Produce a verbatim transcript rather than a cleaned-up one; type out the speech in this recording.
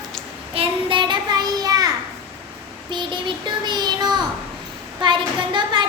എന്തട പയ്യ, പിടിവിട്ടു വീണോ? പരിക്കെന്തോ?